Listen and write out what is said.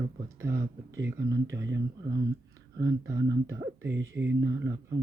Balappattā paccekānañca yaṃ balaṃ, arahantānañca tejena rakkhaṃ